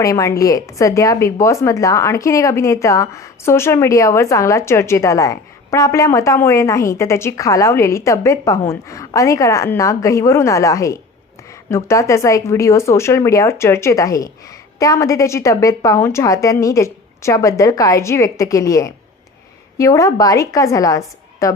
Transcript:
मांडली आहेत. सध्या बिग बॉसमधला आणखीन एक अभिनेता सोशल मीडियावर चांगलाच चर्चेत आला आहे. पण आपल्या मतामुळे नाही, तर त्याची खालावलेली तब्येत पाहून अनेकांना गहिवरून आलं आहे. नुकताच त्याचा एक व्हिडिओ सोशल मीडियावर चर्चेत आहे. त्यामध्ये त्याची तब्येत पाहून चाहत्यांनी त्याच्याबद्दल काळजी व्यक्त केली आहे. एवढा बारीक का झालास?